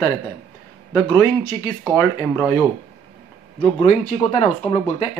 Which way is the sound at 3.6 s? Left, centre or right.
Left.